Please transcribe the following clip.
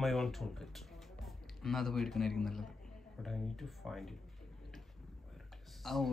My own toolkit. എന്നാൽ അത് പോയി എടുക്കണായിരിക്കും നല്ലത്. But I need to find it. Where it is. ആ.